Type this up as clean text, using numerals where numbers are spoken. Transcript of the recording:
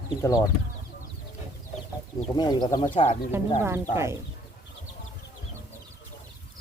กินตลอด อยู่กับแม่อยู่กับธรรมชาตินี่ อนุบาลไก่